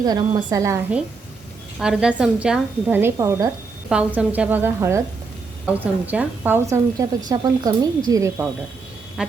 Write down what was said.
गरम मसाला आहे, अर्धा चमचा धने पावडर, पाव चमचा बघा हळद, पाव चमचा, पाव चमच्यापेक्षा पण कमी जिरे पावडर.